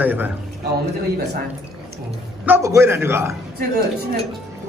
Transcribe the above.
一份。啊，我们这个130。那不贵呢，这个。这个现在。